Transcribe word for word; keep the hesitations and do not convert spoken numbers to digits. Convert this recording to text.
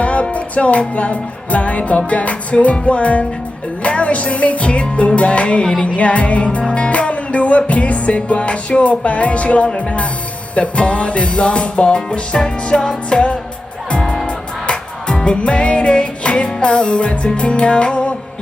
บต้องโทรกลับไลน์ตอบกันทุกวัน แล้วให้ฉันไม่คิดอะไรได้ไง ก็มันดูว่าพิเศษกว่าชั่วไปช่วยลองหน่อยไหมฮะ แต่พอได้ลองบอกว่าฉันชอบเธอ ว่าไม่ได้คิดอะไรเธอแค่เหงา